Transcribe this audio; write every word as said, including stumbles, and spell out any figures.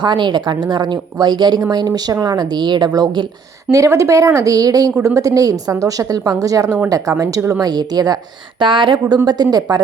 അഹാനയുടെ കണ്ണു നിറഞ്ഞു. വൈകാരികമായ നിമിഷങ്ങളാണ് ദിയയുടെ വ്ലോഗിൽ. നിരവധി പേരാണ് ദിയയുടെയും കുടുംബത്തിന്റെയും സന്തോഷത്തിൽ പങ്കുചേർന്നുകൊണ്ട് കമന്റുകളുമായി എത്തിയത്. താരകുടുംബത്തിന്റെ.